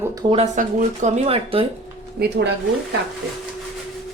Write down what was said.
थोडासा गूळ कमी वाटतोय, मी थोडा गूळ टाकते.